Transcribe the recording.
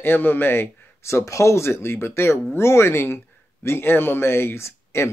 MMA, supposedly, but they're ruining the MMA's image.